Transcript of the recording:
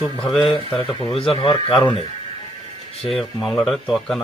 ভাবে তার একটা প্রপোজাল হওয়ার কারণে সে মামলাটার তোয়াক্কা না।